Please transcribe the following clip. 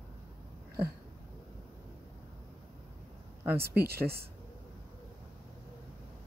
I'm speechless.